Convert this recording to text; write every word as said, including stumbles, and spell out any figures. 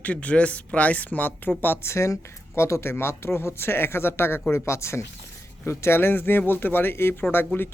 একটি dress price মাত্র পাচ্ছেন কততে? মাত্র হচ্ছে এক হাজার টাকা করে পাচ্ছেন। তো চ্যালেঞ্জ নিয়ে বলতে পারি, এই প্রোডাক্টগুলি।